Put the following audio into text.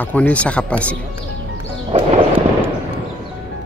Konnen sa k ap pase.